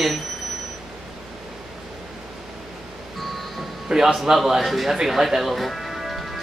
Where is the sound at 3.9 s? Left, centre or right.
Centre.